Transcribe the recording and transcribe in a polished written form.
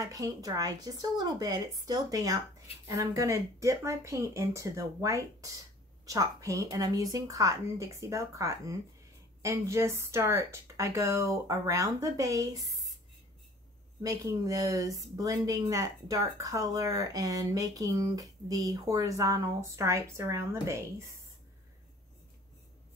My paint dry just a little bit, it's still damp, and I'm gonna dip my paint into the white chalk paint, and I'm using cotton, Dixie Belle cotton, and just start, I go around the base, making those, blending that dark color and making the horizontal stripes around the base.